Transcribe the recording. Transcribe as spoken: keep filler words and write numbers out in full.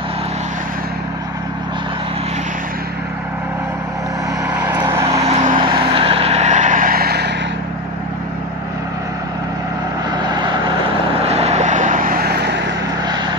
(no speech)